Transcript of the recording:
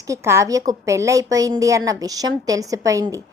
కావ్యకు పెళ్ళైపోయింది అన్న విషయం తెలిసిపోయింది.